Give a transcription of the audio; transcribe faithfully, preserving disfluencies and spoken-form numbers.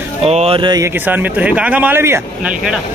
और ये किसान मित्र है, कहाँ का माल है भैया? नलखेड़ा।